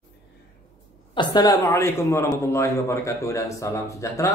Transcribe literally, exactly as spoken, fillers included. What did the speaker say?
Assalamualaikum warahmatullahi wabarakatuh dan salam sejahtera.